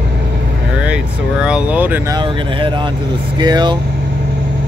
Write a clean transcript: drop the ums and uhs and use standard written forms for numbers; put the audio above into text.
All right, so we're all loaded. Now we're gonna head on to the scale.